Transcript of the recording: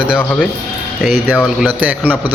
দেওয়া হবে এই দেওয়ালগুলোতে। এখন আপাতত।